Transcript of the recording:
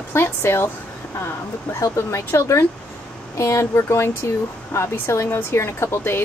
Plant sale with the help of my children, and we're going to be selling those here in a couple days.